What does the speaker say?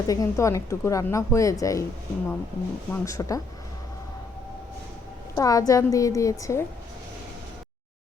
কিন্তু অনেকটুকু রান্না হয়ে যায় মাংসটা। তো আজান দিয়ে দিয়েছে।